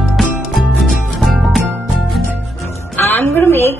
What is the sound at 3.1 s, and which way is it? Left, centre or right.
Music, left.